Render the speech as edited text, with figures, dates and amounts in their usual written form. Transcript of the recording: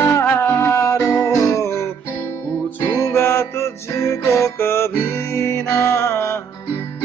पूछूंगा तुझको कभी ना।